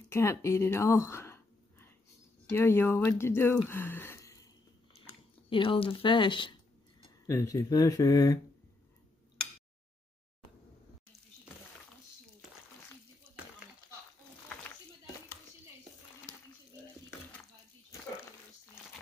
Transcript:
Can't eat it all. Yo-yo, what'd you do? Eat all the fish. Fishy, fishy.